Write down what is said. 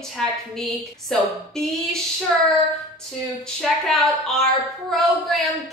technique. So be sure to check out our program.